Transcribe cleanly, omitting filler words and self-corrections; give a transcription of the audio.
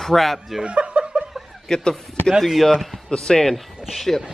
Crap, dude. Get the sand. Shit.